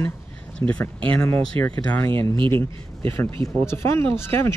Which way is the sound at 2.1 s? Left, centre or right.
Right.